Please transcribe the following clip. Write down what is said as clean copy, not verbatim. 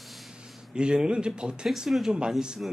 예전에는 이제 vertex를 좀 많이 쓰는.